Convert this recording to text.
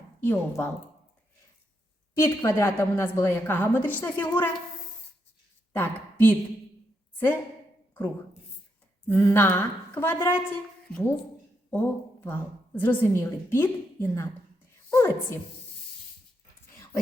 І овал. Під квадратом у нас була яка геометрична фігура? Так, під — це круг. На квадраті був овал. Зрозуміли, під і над. Молодці.